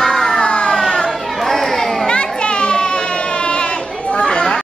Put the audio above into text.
多謝。多謝啦。